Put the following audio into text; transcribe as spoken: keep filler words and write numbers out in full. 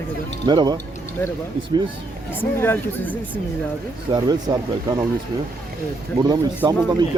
Merhaba. Merhaba. İsminiz? İsmim Bilal Köse, sizin isim neydi abi? Servet Sarpel kanalın ismi. Evet. Burada mı, İstanbul'da mı ilk?